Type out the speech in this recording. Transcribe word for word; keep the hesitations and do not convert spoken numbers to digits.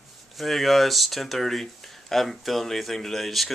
Hey guys, ten thirty. I haven't filmed anything today just 'cause.